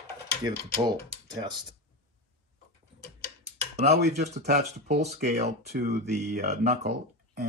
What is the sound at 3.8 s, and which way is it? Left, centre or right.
Speech, right.